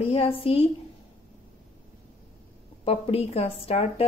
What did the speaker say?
बढ़िया सी पपड़ी का स्टार्टर।